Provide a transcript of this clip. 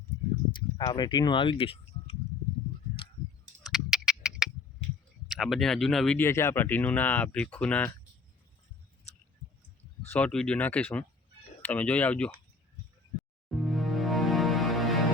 આપણે ટીનું આવી ગઈ. આ બધાના જૂના વિડીયો છે આપણા ટીનુના, ભીખુના. શોર્ટ વિડીયો નાખીશું, તમે જોઈ આવજો.